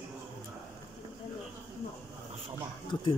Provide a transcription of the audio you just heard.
Tutti.